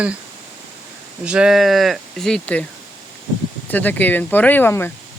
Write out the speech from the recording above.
Вже зійти. Це такий він поривами.